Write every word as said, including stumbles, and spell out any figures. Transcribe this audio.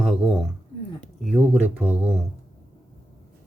하고 요 그래프하고.